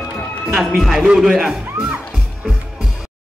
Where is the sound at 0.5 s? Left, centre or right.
Centre.